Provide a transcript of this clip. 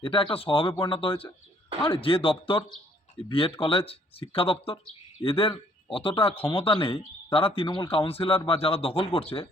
এটা একটা স্বভাবে পরিণত হয়েছে। আর যে দপ্তর, B Ed college, শিক্ষা দপ্তর, এদের অতটা ক্ষমতা নেই, তারা তৃণমূল কাউন্সিলর বা যারা দখল করছে।